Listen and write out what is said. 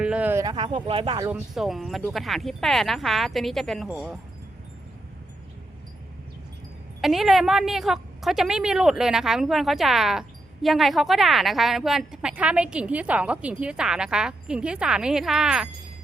เลยนะคะ600 บาทรวมส่งมาดูกระถางที่8นะคะ ตัวนี้จะเป็นโห อันนี้เลมอนนี่เขาจะไม่มีหลุดเลยนะคะเพื่อนๆเขาจะยังไงเขาก็ด่านะคะเพื่อนถ้าไม่กิ่งที่สองก็กิ่งที่สามนะคะ กิ่งที่สามนี่ถ้า